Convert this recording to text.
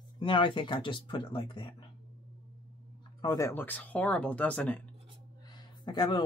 Now I think I just put it like that. Oh, that looks horrible, doesn't it? I got a little